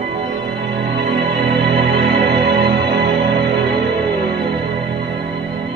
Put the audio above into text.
(no speech)